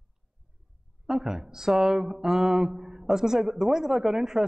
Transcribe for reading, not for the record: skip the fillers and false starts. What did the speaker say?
Okay, so I was going to say that the way that I got interested